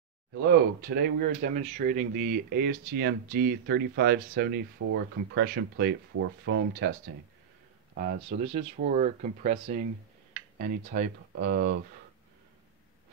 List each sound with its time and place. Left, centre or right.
0.5 s speech: right
4.8 s speech: right
5.3 s speech: right
8.3 s speech: centre